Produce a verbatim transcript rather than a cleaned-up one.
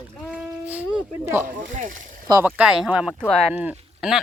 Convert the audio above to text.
เออเป็นดอกออกเลย พอบักไก่เฮาว่ามักทั่วอันอันนั้น